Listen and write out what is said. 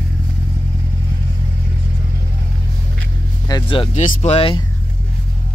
Heads up display.